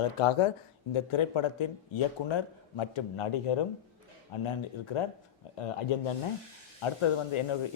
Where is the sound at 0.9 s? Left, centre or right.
Left.